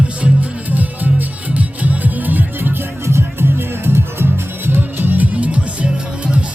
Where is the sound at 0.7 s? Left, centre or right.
Right.